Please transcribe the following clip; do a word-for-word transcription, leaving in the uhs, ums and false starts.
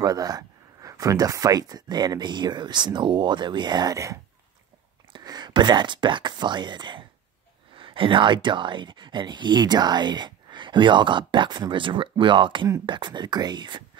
Brother from to fight the enemy heroes in the war that we had. But that's backfired. And I died, and he died, and we all got back from the resur- we all came back from the grave.